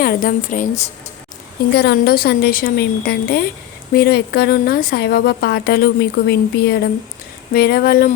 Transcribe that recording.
అర్థం ఫ్రెండ్స్. ఇంకా రెండో సందేశం ఏమిటంటే, మీరు ఎక్కడున్నా సాయిబాబా పాటలు మీకు వినిపించడం, వేరే వాళ్ళ.